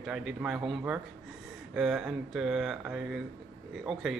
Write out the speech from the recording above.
I did my homework, and okay.